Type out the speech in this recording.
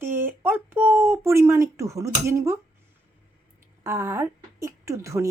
অল্প পরিমাণ একটু হলুদ দিয়ে নিব আর একটু ধনিয়া।